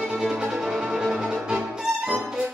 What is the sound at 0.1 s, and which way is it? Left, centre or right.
Violin, centre.